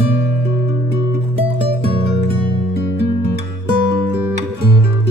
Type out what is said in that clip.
(no speech)